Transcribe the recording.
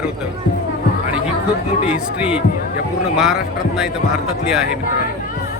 होतं आणि ही खूप मोठी हिस्ट्री या पूर्ण महाराष्ट्रात नाही तर भारतातली आहे मित्रांनो.